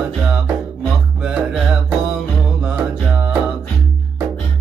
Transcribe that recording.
Makbere konulacak.